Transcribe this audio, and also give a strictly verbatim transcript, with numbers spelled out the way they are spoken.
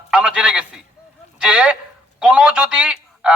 আমরা জেনে গেছি যে কোনো যদি।